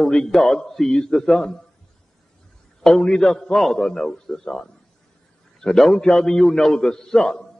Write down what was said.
Only God sees the Son. Only the Father knows the Son. So don't tell me you know the Son.